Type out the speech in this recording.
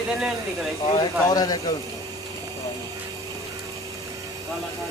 नहीं निकले। और है।